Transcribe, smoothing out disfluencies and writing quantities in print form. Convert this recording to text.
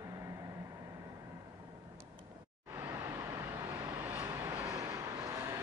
(no speech)